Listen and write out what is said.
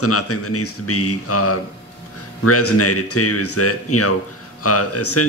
I think that needs to be resonated too is that, you know, essentially.